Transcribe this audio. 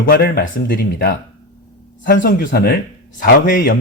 결과를 말씀드립니다. 산성규산을 4회.